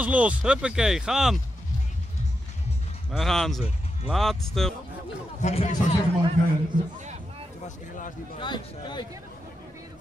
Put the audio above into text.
Los, huppakee, gaan. Daar gaan ze. Laatste. Ik zou zeggen, Mark. Toen was ik helaas niet bij. Kijk, kijk.